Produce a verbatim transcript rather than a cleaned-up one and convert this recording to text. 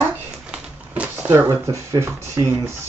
Start with the fifteen.